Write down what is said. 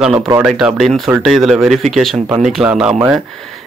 Product அப்படின்னு சொல்லிட்டு இதில் வெரிஃபிகேஷன் பண்ணிக்கலாம் நாம்.